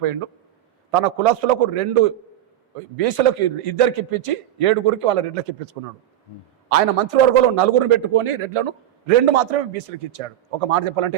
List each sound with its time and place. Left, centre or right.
0.0 s a man's voice: right